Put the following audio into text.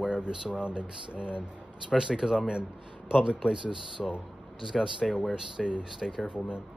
Aware of your surroundings, and especially because I'm in public places, so just gotta stay aware, stay careful, man.